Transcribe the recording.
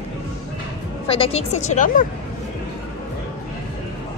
Foi daqui que você tirou, amor?